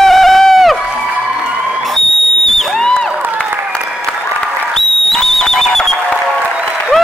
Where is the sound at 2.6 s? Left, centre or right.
Centre.